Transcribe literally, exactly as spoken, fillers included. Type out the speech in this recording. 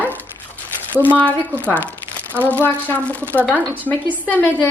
Bu mavi kupa. Ama bu akşam bu kupadan içmek istemedi.